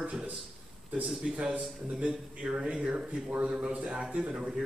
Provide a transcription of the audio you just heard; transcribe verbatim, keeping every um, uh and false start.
This is because in the mid area here, people are their most active, and over here.